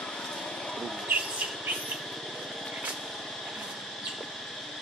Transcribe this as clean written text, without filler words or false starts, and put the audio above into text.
(no speech)